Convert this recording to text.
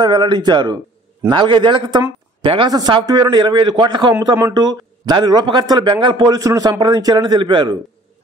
వెల్లడించారు. 4-5 ఏళ్ల క్రితం పెగాసస్ సాఫ్ట్వేర్ను 25 కోట్లకు అమ్ముతామంటూ దాని రూపకర్తలు బెంగాల్ పోలీసులను సంప్రదించారని తెలిపారు.